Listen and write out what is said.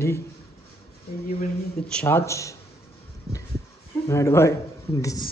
ये बनी। छाछ। मैड भाई।